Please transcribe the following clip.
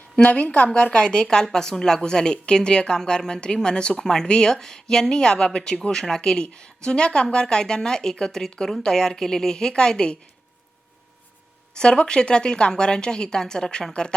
नवीन कामगार कायदे कालपासून लागू झाले. केंद्रीय कामगार मंत्री मनसुख मांडवीय यांनी याबाबतची घोषणा केली. जुन्या कामगार कायद्यांना एकत्रित करून तयार केलेले हे कायदे सर्व क्षेत्रातील कामगारांच्या हितांचं रक्षण करतात.